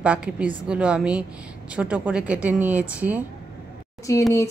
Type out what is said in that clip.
বাকি পিসগুলো আমি ছোট করে কেটে নিয়েছি, কুচিয়ে নিয়েছি।